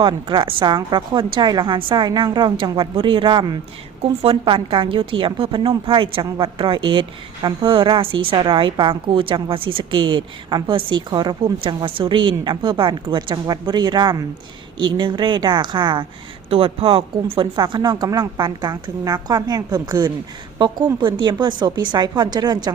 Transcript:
กระสัง ประโคนชัย ละหานทราย นางรอง จังหวัดบุรีรัมย์ กลุ่มฝนปานกลางอยู่ที่อำเภอพนมไพร จังหวัดร้อยเอ็ด อำเภอราศีสไลย ปางกู่ จังหวัดศรีสะเกษ อำเภอศีขรภูมิ จังหวัดสุรินทร์ อำเภอบ้านกรวด จังหวัดบุรีรัมย์ อีกหนึ่งเรดาร์ค่ะ ตรวจพ้อกลุ่มฝนฟ้าคะนองกำลังปานกลางถึงหนัก ความแฮงเพิ่มขึ้น ปกคลุมพื้นที่อำเภอโซ่พิสัย พรเจริญ จัง